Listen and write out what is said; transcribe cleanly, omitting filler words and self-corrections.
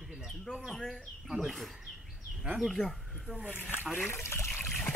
എന്തോ പറഞ്ഞേ? ആര്?